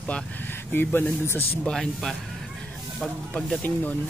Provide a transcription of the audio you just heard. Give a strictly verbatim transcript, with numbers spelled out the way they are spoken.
Pa. Yung iba nandun sa simbahan pa. Pag pagdating nun,